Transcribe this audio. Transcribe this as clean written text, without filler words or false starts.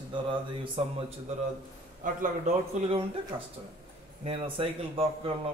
వచ్చిందో రాదు, ఈ సమ్ వచ్చిందో రాదు, అట్లా డౌట్ఫుల్గా ఉంటే కష్టమే. నేను సైకిల్ దొక్కగలను.